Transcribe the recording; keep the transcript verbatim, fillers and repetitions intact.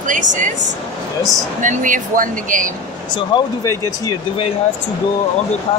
Places, Yes. then we have won the game. So how do they get here? Do they have to go on the path?